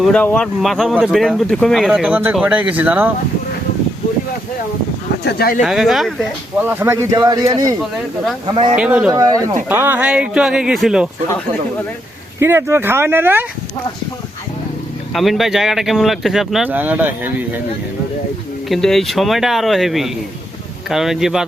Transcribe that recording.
ওটা ওর মাথার মধ্যে ব্রেন বুদ্ধি কমে গেছে। আমরা দোকান থেকে কয়টায় গেছি জানো? আচ্ছা যাইলে কি হ্যাঁ, কাকা? হবে? আমাকে যাওয়ার ইয়ানি কে বলো? হ্যাঁ হ্যাঁ, একটু আগে গেছিল। কি রে, তোমার খাওয়াই না রে? আমিন ভাই, জায়গাটা কেমন লাগতেছে আপনার? জায়গাটা heavy heavy heavy. কিন্তু এই সময়টা আরো হেভি, কারণ এই যে।